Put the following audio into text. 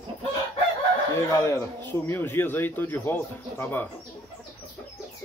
E aí, galera, sumi uns dias aí, tô de volta. Tava